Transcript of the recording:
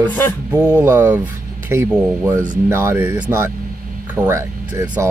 The spool of cable was knotted. It's not correct. It's all